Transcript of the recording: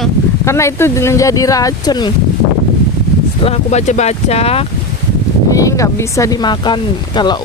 Karena itu menjadi racun. Setelah aku baca-baca, ini nggak bisa dimakan kalau